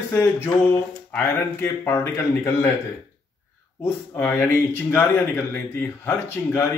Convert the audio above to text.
से जो आयरन के पार्टिकल निकल रहे थे, उस यानी चिंगारियां निकल रही थी, हर चिंगारी।